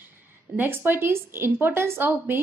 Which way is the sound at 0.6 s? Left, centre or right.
Right.